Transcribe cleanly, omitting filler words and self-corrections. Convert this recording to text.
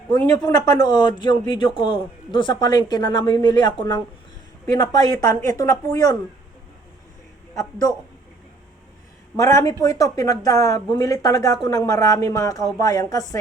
Kung inyo pong napanood yung video ko doon sa palengke na namimili ako ng pinapaitan, ito na po yun. Apdo. Marami po ito, bumili talaga ako ng marami mga kaubayan kasi.